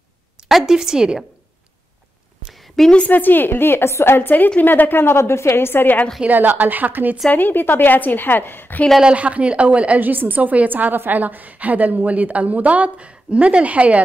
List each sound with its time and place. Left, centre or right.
0.5 s speech: centre
2.5 s a sound: centre
3.1 s a woman's voice: left
6.2 s a woman's voice: right
7.2 s a woman's voice: left
9.0 s a woman's voice: right